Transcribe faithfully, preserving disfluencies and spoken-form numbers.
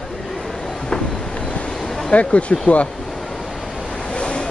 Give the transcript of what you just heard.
Eccoci qua.